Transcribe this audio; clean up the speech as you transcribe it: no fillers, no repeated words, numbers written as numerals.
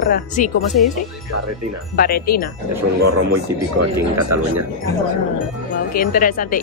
Sí, ¿cómo se dice? Barretina. Barretina. Es un gorro muy típico aquí en Cataluña. Wow, qué interesante.